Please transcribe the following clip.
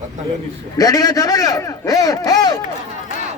గట్టిగా చెప్పండి. ఓ.